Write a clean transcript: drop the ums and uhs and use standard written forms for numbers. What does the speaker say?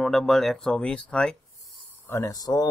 Double 120 થાય અને 100.